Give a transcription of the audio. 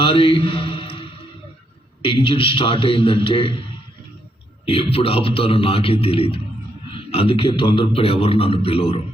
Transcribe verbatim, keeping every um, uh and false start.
Engine start అయిందంటే ఎప్పుడు ఆపుతానో నాకే తెలియదు. అందుకే తొందరపడి ఎవరు నన్ను పిలవరు.